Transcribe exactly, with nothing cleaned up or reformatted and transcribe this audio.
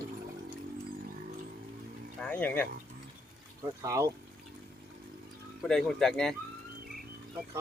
ปลาอหย่างเนี่ย ปลาขาว ผู้ใดหูจักแน่ ปลาขาว